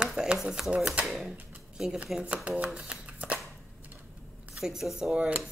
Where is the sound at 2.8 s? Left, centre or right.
Right.